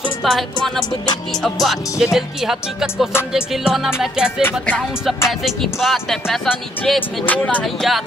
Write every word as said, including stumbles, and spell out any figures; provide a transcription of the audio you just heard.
सुनता है कौन अब दिल की आवाज, ये दिल की हकीकत को समझे खिलौना मैं कैसे बताऊं, सब पैसे की बात है, पैसा नहीं जेब में जोड़ा है यार।